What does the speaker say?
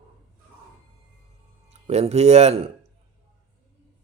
เพื่อนๆ